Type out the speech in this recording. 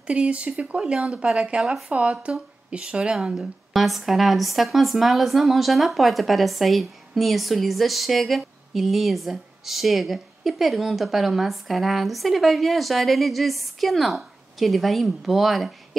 Triste, fica olhando para aquela foto e chorando. O mascarado está com as malas na mão já na porta para sair. Nisso, Lisa chega e Lisa chega e pergunta para o mascarado se ele vai viajar. Ele diz que não, que ele vai embora.